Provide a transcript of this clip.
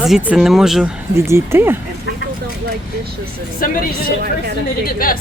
Звідси не можу відійти. Somebody did it first and they did it best.